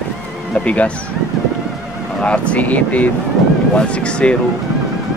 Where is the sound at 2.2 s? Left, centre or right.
Centre.